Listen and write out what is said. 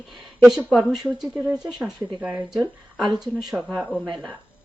এসব কর্মসূচিতে রয়েছে সাংস্কৃতিক আয়োজন, আলোচনা সভা ও মেলা।